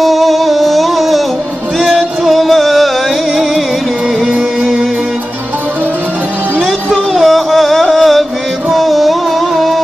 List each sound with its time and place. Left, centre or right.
0.0 s music: centre
4.3 s music: centre
6.6 s music: centre